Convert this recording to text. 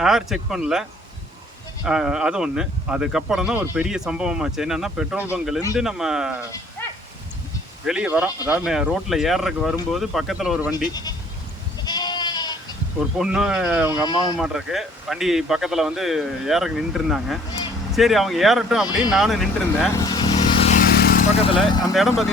Air check பண்ணல. அது ஒன்று. அதுக்கப்புறம் தான் ஒரு பெரிய சம்பவமாச்சு. என்னென்னா, பெட்ரோல் பங்க்லேருந்து நம்ம வெளியே வரோம், அதாவது ரோட்டில் ஏறுறதுக்கு வரும்போது பக்கத்தில் ஒரு வண்டி, ஒரு பொண்ணு அவங்க அம்மாவும் மாட்டிருக்கு, வண்டி பக்கத்தில் வந்து ஏறக்கு நின்றுட்டு இருந்தாங்க. சரி அவங்க ஏறட்டும் அப்படின்னு நானும் நின்றுருந்தேன் பக்கத்தில். அந்த இடம் பார்த்தீங்கன்னா.